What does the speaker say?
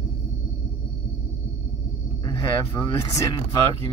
And half of it's in fucking.